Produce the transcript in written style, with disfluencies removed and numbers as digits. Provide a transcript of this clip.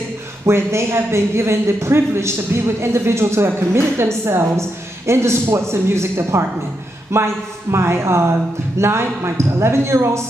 Where they have been given the privilege to be with individuals who have committed themselves in the sports and music department. My 11-year-old